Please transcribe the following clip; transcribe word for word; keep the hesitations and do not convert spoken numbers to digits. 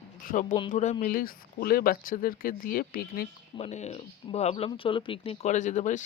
সব বন্ধুরা মিলে স্কুলে বাচ্চাদেরকে দিয়ে পিকনিক, মানে ভাবলাম চলো পিকনিক করা যেতে পারে।